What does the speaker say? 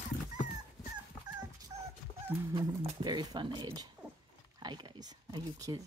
Very fun age. Hi guys. Are you kids?